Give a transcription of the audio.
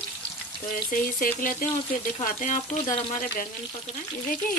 तो ऐसे ही सेक लेते हैं और फिर दिखाते हैं आपको। उधर हमारे बैंगन पक रहे हैं। ये देखिए।